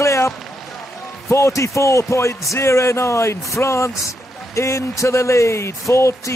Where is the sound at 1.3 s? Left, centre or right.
Left.